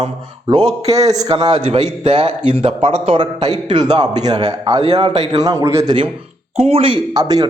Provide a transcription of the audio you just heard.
லோகேஷ் கனகராஜ் வைத்த இந்த படத்தோட டைட்டில் தான் அப்படிங்கிறாங்க. அது என்ன டைட்டில்னா உங்களுக்கே தெரியும், கூலி அப்படிங்கிற.